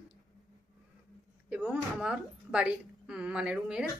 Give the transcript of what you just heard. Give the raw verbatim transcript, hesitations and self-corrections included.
এবং আমার বাড়ির মানে রুমের।